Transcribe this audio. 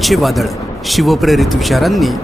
वादळ शिवप्रेरित विचारांनी.